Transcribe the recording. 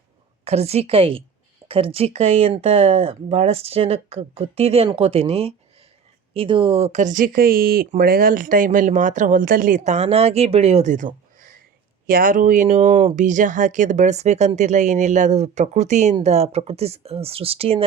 ಕರ್ಜಿಕಾಯಿ. ಕರ್ಜಿಕಾಯಿ ಅಂತ ಭಾಳಷ್ಟು ಜನಕ್ಕೆ ಗೊತ್ತಿದೆ ಅನ್ಕೋತೀನಿ. ಇದು ಕರ್ಜಿಕಾಯಿ ಮಳೆಗಾಲದ ಟೈಮಲ್ಲಿ ಮಾತ್ರ ಹೊಲದಲ್ಲಿ ತಾನಾಗಿ ಬೆಳೆಯೋದಿದು. ಯಾರು ಏನು ಬೀಜ ಹಾಕಿ ಅದು ಬೆಳೆಸ್ಬೇಕಂತಿಲ್ಲ, ಏನಿಲ್ಲ. ಅದು ಪ್ರಕೃತಿಯಿಂದ, ಪ್ರಕೃತಿ ಸೃಷ್ಟಿಯಿಂದ.